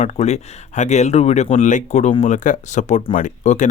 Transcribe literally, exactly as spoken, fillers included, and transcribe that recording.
ಮಾಡ್ಕೊಳ್ಳಿ. ಹಾಗೆ ಎಲ್ಲರೂ ವೀಡಿಯೋಕ್ಕೆ ಒಂದು ಲೈಕ್ ಕೊಡುವ ಮೂಲಕ ಸಪೋರ್ಟ್ ಮಾಡಿ. ಓಕೆ.